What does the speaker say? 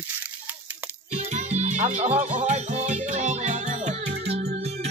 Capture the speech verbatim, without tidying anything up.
ᱟᱢ ᱦᱚ ᱦᱚ ᱦᱚ।